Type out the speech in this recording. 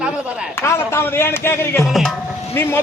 காலதாமதம் ஏன்னு கேக்குறீங்க? நீ.